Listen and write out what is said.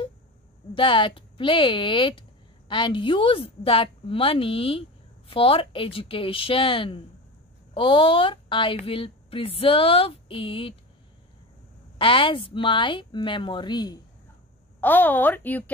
That plate and use that money for education, or I will preserve it as my memory. Or you